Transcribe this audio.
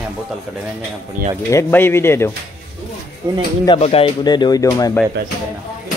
بوتل کڈھویندے ہیں اپݨی آ ڳئی۔ ہک ٻئی وی ݙے ݙیو۔ انہیں ایندا بقایا کوں ݙے ݙیو، ایݙو میں ٻئے پیسے ݙینا۔